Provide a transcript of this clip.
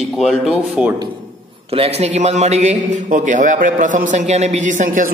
Equal to 40. ચલો, એક્સની કિંમત મળી ગઈ. ઓકે, હવે આપણે પ્રથમ સંખ્યા અને બીજી સંખ્યા.